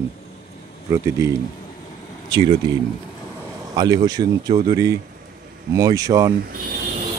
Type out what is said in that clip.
প্রতিদিন, চিরদিন। আলী হোসেন চৌধুরী, মৈশন।